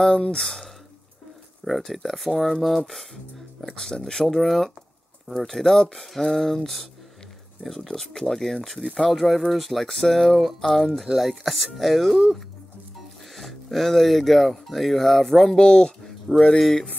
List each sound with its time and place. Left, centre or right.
0.2 s speech: left
1.9 s speech: centre
3.6 s speech: centre
4.4 s speech: centre
8.0 s speech: centre
9.8 s speech: centre
10.1 s speech: centre
13.4 s speech: centre
15.4 s speech: left
16.3 s speech: centre